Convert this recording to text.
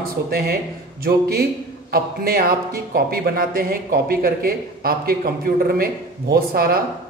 होते हैं जो कि अपने आप की कॉपी बनाते हैं, कॉपी करके आपके कंप्यूटर में बहुत सारा